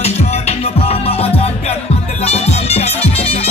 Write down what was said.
Jordan, Obama a champion, Mandela a champion.